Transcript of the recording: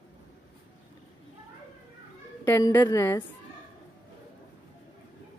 Tenderness.